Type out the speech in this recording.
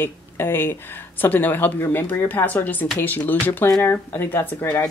A something that will help you remember your password just in case you lose your planner. I think that's a great idea.